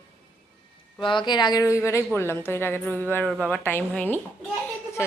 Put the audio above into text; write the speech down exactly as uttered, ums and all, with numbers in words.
বাবাকে এর আগের রবিবারেই বললাম, তো এর আগের রবিবার ওর বাবার টাইম হয়নি।